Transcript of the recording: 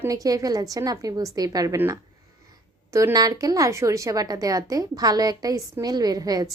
আপনি খেয়ে ফেলেছেন আপনি বুঝতেই পারবেন না। তো নারকেল আর সরিষা বাটা দেওয়াতে ভালো একটা স্মেল বের হয়েছে।